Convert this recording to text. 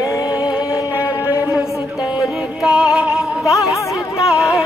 ज़ैनब मुज़्तर का वास्ता।